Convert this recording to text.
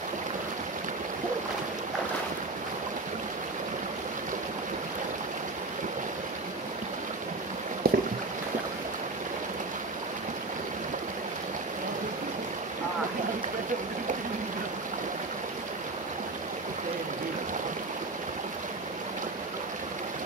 (no speech)